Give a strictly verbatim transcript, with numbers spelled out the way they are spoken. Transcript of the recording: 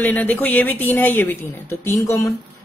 लेना है। देखो ये भी तीन है, ये भी तीन है, तो तीन कॉमन।